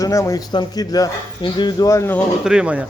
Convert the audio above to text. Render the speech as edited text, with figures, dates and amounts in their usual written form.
Женемо їх в станки для індивідуального утримання.